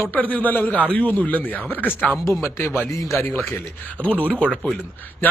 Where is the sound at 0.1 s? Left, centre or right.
Left.